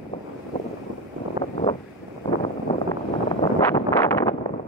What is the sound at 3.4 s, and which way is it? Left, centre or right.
Wind noise, centre.